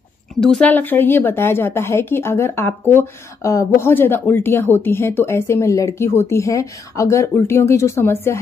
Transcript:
दूसरा लक्षण ये बताया जाता है कि अगर आपको बहुत ज़्यादा उल्टियाँ होती हैं तो ऐसे में लड़की होती है। अगर उल्टियों की जो समस्या